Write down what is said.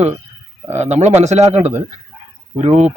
നമ്മൾ മനസ്സിലാക്കേണ്ടത്, ഒരു